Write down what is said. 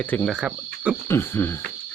ถึงแล้วครับอึ๊บอื้อหือ